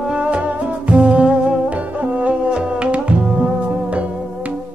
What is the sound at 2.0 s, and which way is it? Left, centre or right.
Music, right.